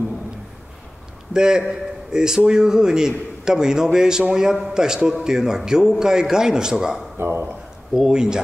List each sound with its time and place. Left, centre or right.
1.3 s a man's voice: centre
7.2 s speech: right
7.9 s a man's voice: centre